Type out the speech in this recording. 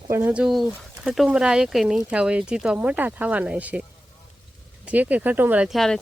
પણ હજુ ખટુમરા એકેય નહીં થયા હોય, હજી તો મોટા થવાના છે. જે કંઈ ખટુમરા થયા.